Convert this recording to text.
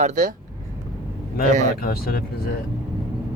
Vardı. Merhaba arkadaşlar, hepinize.